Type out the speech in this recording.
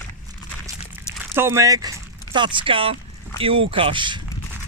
Tomek, Tacka i Łukasz.